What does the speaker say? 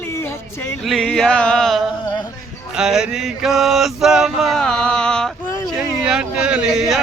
लिया అరి కోసమా చెయ్యటలియా.